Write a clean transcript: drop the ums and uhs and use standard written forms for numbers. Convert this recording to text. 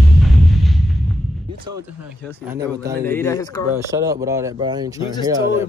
You told her Kelsey I never thought it'd be at his car. Bro, shut up with all that, bro. I ain't trying to hear all that,